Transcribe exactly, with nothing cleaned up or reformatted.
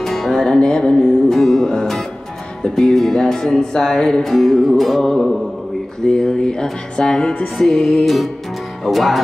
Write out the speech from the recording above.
But I never knew uh, the beauty that's inside of you. Oh, you're clearly a sight to see. A wild.